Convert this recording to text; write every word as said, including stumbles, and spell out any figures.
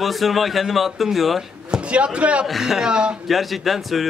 Pozisyonuma kendimi attım diyorlar. Tiyatro yaptın ya. Gerçekten söylüyorum.